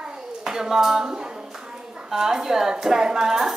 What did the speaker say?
Your mom, your grandma.